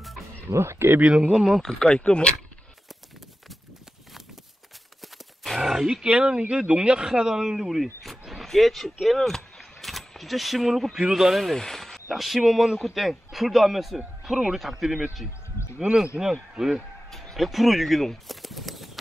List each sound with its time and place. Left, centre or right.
0.5 s speech: right
1.0 s speech: right
1.4 s a man's voice: centre
1.7 s speech: centre
5.0 s horse: centre
5.6 s a sound: centre
6.0 s speech: right; by 11.5 s centre
11.5 s a sound: centre
12.1 s a man's voice: centre
17.1 s speech: centre